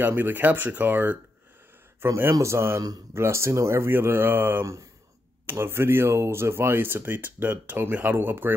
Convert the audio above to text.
Got me the capture card from Amazon that I seen on every other videos advice that told me how to upgrade.